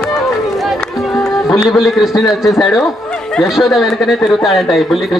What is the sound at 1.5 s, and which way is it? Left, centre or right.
A man's voice, centre.